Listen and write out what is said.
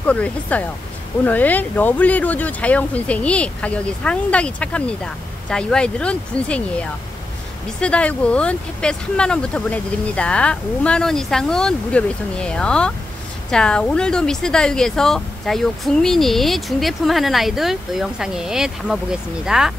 거를 했어요. 오늘 러블리 로즈 자연 군생이 가격이 상당히 착합니다. 자, 이 아이들은 군생이에요. 미스다육은 택배 3만원부터 보내드립니다. 5만원 이상은 무료 배송이에요. 자, 오늘도 미스다육에서 자, 요 국민이 중대품 하는 아이들 또 영상에 담아보겠습니다.